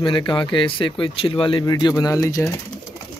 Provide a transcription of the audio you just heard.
मैंने कहा कि ऐसे कोई चिल वाली वीडियो बना ली जाए।